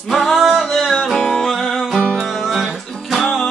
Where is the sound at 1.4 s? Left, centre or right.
Centre.